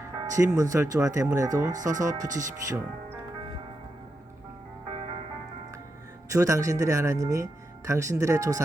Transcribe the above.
집 문설주와 대문에도 써서 붙이십시오. 주 당신들의 하나님이 당신들의 조상